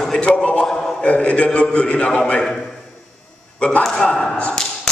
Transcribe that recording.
They told my wife, it doesn't look good. He's not going to make it. But my times.